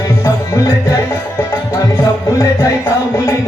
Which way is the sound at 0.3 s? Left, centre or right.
Left.